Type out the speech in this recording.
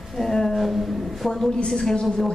Quando Ulisses resolveu